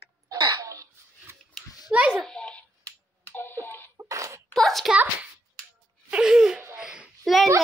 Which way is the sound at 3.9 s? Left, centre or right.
Right.